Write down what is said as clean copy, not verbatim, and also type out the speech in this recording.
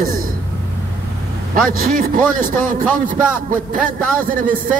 Our chief cornerstone comes back with 10,000 of his